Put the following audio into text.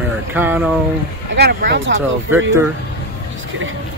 Americano. I got a brown taco for Victor. You. Just kidding.